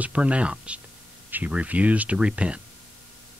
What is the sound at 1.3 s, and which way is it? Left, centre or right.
Speech, right.